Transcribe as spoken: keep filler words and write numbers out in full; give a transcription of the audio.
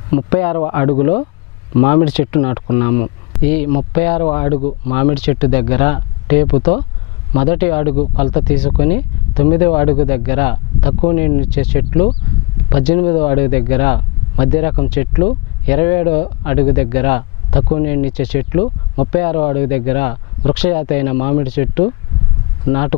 ముప్పై ఆరవ అడుగులో మామిడి చెట్టు నాటుకున్నాము. ఈ ముప్పై ఆరవ అడుగు మామిడి చెట్టు దగ్గర టేపుతో మొదటి అడుగు కొలత తీసుకొని తొమ్మిదవ అడుగు దగ్గర తక్కువ నీరునిచ్చే చెట్లు, పద్దెనిమిదవ అడుగు దగ్గర మధ్య రకం చెట్లు, ఇరవై ఏడవ అడుగు దగ్గర తక్కువ నీరునిచ్చే చెట్లు, ముప్పై ఆరవ అడుగు దగ్గర వృక్షజాతి అయిన మామిడి చెట్టు నాటు.